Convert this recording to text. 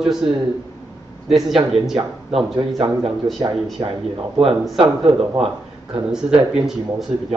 就是类似像演讲，那我们就一张一张就下一页下一页哦，不然上课的话，可能是在编辑模式比较。